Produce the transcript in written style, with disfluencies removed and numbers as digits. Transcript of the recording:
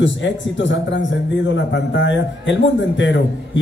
Sus éxitos han trascendido la pantalla, el mundo entero.